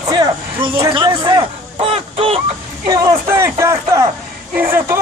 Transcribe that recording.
Че те са пак тук и властта е тяхна. И затова.